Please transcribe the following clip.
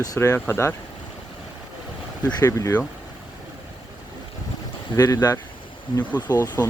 Sıraya kadar düşebiliyor. Veriler, nüfus olsun,